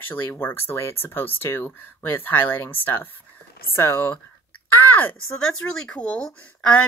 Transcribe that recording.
Actually works the way it's supposed to with highlighting stuff. So that's really cool.